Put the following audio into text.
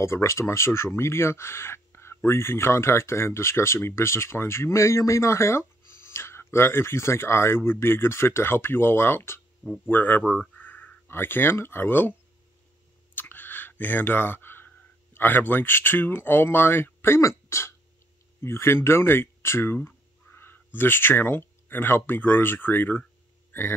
All the rest of my social media, where you can contact and discuss any business plans you may or may not have. That if you think I would be a good fit to help you all out wherever I can, I will. And I have links to all my payment. You can donate to this channel and help me grow as a creator.